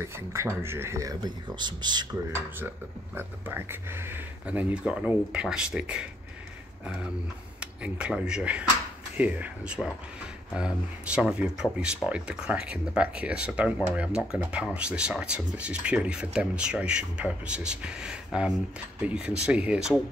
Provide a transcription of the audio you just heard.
Enclosure here, but you've got some screws at the back, and then you've got an all plastic enclosure here as well. Some of you have probably spotted the crack in the back here, so don't worry, I'm not going to pass this item. This is purely for demonstration purposes. But you can see here it's all